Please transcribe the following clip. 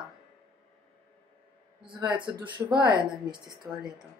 Называется душевая она вместе с туалетом.